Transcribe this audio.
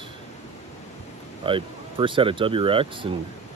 I first had a WRX and